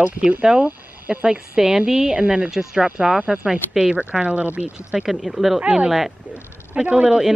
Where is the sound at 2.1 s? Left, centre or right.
Right.